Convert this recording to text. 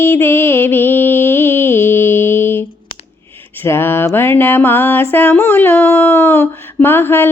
దేవి. శ్రావణ మాసములో.